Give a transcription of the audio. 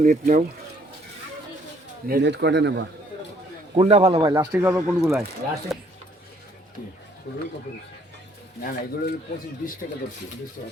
Net নাও, net কয়টা নেবা? কোনটা ভালো ভাই, লাস্টিং হবে কোনগুলায়? না না, এগুলো হলো 25-20 টাকা করছি।